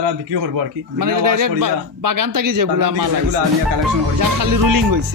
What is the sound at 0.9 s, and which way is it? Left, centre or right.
A man's voice, right.